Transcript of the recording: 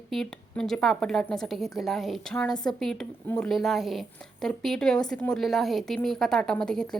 पीठ म्हणजे पापड लाटण्यासाठी घेतलेलं आहे. छान असं पीठ मुरलेलं आहे. तर पीठ व्यवस्थित मुरलेलं आहे ते मी एका ताटामध्ये घेतलेलं.